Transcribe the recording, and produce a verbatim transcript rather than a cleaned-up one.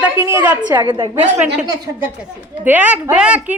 কি নিয়ে যাচ্ছে আগে দেখ, বেস্ট ফ্রেন্ডকে দেখ, দেখ কি।